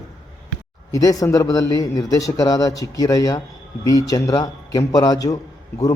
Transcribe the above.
ಇದೇ ಸಂದರ್ಭದಲ್ಲಿ ನಿರ್ದೇಶಕರಾದ ಚಿಕ್ಕಿರಯ್ಯ, ಬಿ ಚಂದ್ರ, ಕೆಂಪರಾಜು, ಗುರು.